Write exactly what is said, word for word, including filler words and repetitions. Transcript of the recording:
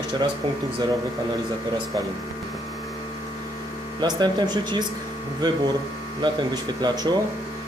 Jeszcze raz punktów zerowych analizatora spalin. Następny przycisk, wybór na tym wyświetlaczu.